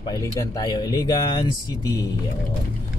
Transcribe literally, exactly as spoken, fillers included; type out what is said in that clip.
Pailigan tayo, Iligan City. Oh.